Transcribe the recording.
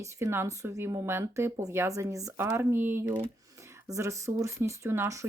Фінансові моменти, пов'язані з армією, з ресурсністю нашої.